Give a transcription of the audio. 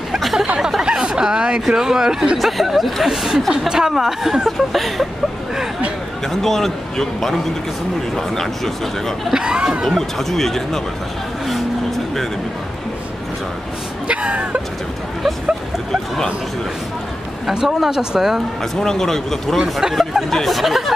아, 그런 말 참아. 근데 한동안은 많은 분들께서 선물 요즘 안 주셨어요. 제가 참 너무 자주 얘기를 했나 봐요, 사실. 저 살 빼야 됩니다. 과자 자제 부탁드리겠습니다. 그랬더니 정말 안 주시더라고요. 아, 서운하셨어요? 아니, 서운한 거라기보다 돌아가는 발걸음이 굉장히 가벼웠어요.